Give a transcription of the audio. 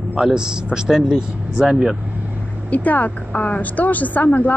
Alles verständlich sein wird. Итак, что же самое главное?